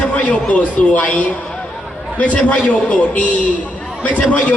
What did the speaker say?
เพราะโยโกะสวย ไม่ใช่เพราะโยโกะดี ไม่ใช่เพราะโย